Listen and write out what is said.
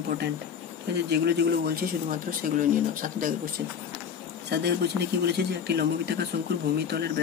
Important, ঠিক আছে? যেগুলো যেগুলো বলছি শুধুমাত্র সেগুলো নিয়ে নাও। 7 দাগের কোশ্চেন, 7 দাগের কোশ্চেনে কি বলেছে যে একটি লম্ববৃত্তাকার শঙ্কুর ভূমিতলের